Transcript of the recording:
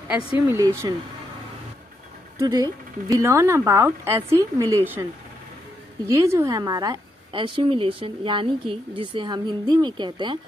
Assimilation. Today we learn about assimilation. ये जो है हमारा एसिमिलेशन, यानी कि जिसे हम हिंदी में कहते हैं।